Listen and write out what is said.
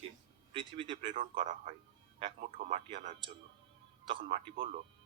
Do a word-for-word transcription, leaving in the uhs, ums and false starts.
পৃথিবীতে প্রেরণ করা হয় এক মুঠো মাটি আনার জন্য। তখন মাটি বলল,